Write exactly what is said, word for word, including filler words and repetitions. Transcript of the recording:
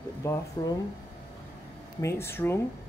Bathroom, maid's room.